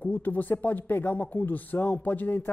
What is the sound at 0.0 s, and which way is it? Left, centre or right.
A man's voice, left.